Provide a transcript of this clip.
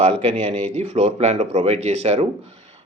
Balcony అనేది floor ప్లాన్లో provide చేశారు.